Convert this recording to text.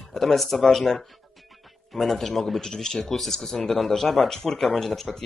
Natomiast co ważne, będą też mogły być oczywiście kursy skrócone do ronda Żaba, czwórka będzie na przykład.